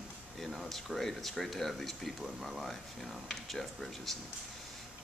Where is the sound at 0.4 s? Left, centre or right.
Centre.